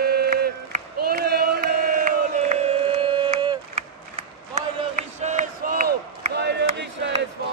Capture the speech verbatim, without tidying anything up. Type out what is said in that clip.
Ole, ole, ole. Meine Rischer S V, meine Rischer S V.